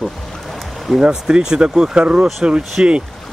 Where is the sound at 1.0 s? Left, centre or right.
Right.